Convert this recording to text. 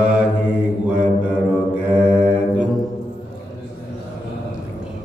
Wabarakatuh.